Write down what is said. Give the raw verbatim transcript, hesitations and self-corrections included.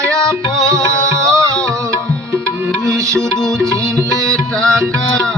আপন, তুমি শুধু চিনলে টাকা।